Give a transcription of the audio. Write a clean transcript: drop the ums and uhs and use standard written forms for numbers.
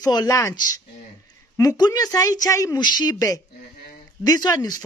For lunch. Mkunywe sahi chai mushibe. This one is.